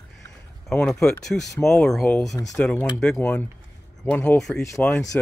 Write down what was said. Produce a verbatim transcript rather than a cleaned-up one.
I want to put two smaller holes instead of one big one, one hole for each line set.